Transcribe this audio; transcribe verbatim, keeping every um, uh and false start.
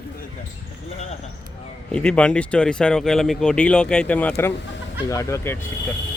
ఇది బండి story sir. ఒకవేళ మీకు డీల్ ఓకే అయితే మాత్రం ఇది అడ్వకేట్ స్టిక్కర్.